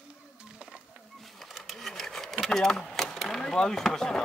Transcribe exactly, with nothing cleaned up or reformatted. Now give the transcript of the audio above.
Yam. Barush başında.